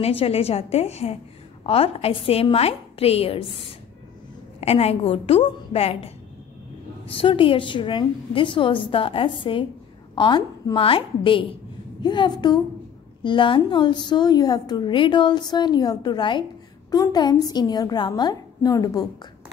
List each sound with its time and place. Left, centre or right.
0.0 s a woman's voice: left